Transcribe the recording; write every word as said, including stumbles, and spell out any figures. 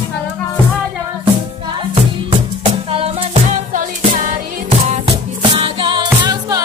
Kalau kalah jangan frustasi, kalau menang solidaritas, kita galang.